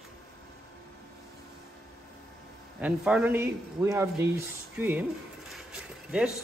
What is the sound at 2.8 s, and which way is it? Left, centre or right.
A man's voice, centre.